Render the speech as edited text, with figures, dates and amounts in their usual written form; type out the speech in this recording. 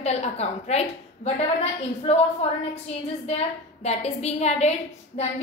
Account, right? Whatever the inflow of foreign exchange is there, that is being added. Then we